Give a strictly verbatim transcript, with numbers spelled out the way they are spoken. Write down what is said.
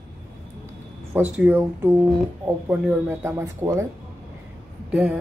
First you have to open your MetaMask wallet. Then